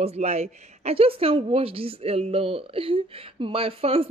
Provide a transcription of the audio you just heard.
Was like, I just can't watch this alone. My fans.